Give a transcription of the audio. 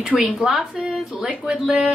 Between glosses, liquid lips,